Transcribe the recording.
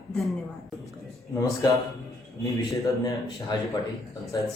धन्यवाद. नमस्कार, मी विषयतज्ञ शहाजी पाटील, पंचायत.